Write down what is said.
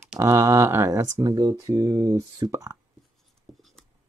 All right, that's going to go to Super.